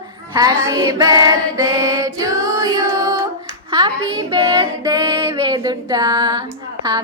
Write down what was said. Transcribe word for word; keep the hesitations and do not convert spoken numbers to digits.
Happy birthday to you, happy birthday വേദുട്ട.